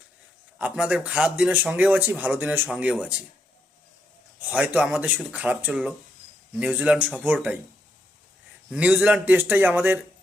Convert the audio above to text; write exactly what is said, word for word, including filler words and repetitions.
আপনাদের খারাপ দিনের সঙ্গেও আছি, ভালো দিনের সঙ্গেও আছি। হয়তো আমাদের শুধু খারাপ চললো নিউজিল্যান্ড সফরটাই, নিউজিল্যান্ড টেস্টটাই আমাদের।